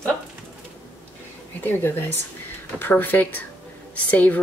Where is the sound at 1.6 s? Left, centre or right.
Left.